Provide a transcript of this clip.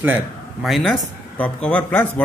Slab minus top cover plus.